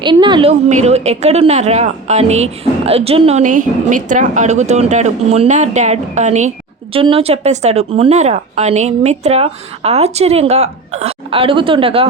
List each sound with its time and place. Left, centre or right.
0.0 s a woman's voice: centre